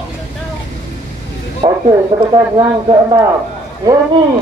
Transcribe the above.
Okey, kedudukan yang keenam, Yeni.